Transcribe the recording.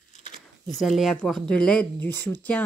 Vous allez avoir de l'aide, du soutien.